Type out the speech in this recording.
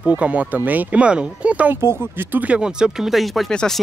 Pouco a moto também. E, mano, vou contar um pouco de tudo que aconteceu, porque muita gente pode pensar assim: